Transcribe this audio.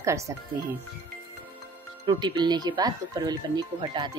कर सकते हैं। रोटी बेलने के बाद ऊपर वाली पन्नी को हटा दें।